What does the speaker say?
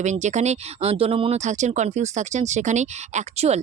যেখানে দোনোমনো থাকছেন, কনফিউজ থাকছেন, সেখানে অ্যাকচুয়াল।